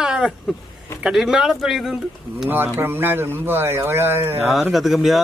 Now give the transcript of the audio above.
கடினமான தொழில் இது வந்து. முன்னோட்டம்னா அது ரொம்ப எவ்வளோ யாரும் கற்றுக்க முடியாது.